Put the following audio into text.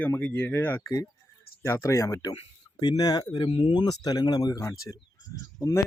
നമുക്ക് 7 ആൾക്ക് യാത്ര ചെയ്യാൻ പറ്റും. പിന്നെ ഒരു 3 സ്ഥലങ്ങൾ നമുക്ക് കാണിച്ചു തരും. ഒന്ന്.